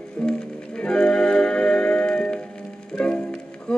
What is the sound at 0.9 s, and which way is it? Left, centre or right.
Music, centre.